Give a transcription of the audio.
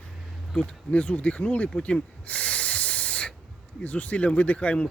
Тут внизу вдихнули, потім і з зусиллям видихаємо.